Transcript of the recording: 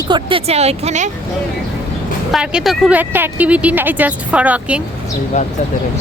করতে চাও এখানে? পার্কে তো খুব একটা অ্যাক্টিভিটি নাই, just for walking. এই বাচ্চাদের।